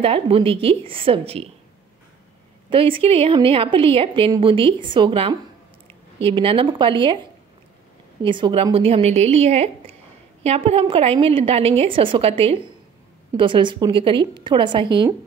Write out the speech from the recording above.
दाल बूंदी की सब्जी। तो इसके लिए हमने यहाँ पर लिया है प्लेन बूंदी 100 ग्राम, ये बिना नमक वाली है। ये 100 ग्राम बूंदी हमने ले ली है। यहाँ पर हम कढ़ाई में डालेंगे सरसों का तेल 200 स्पून के करीब, थोड़ा सा हींग।